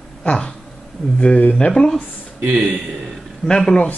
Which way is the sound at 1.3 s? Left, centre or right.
Left.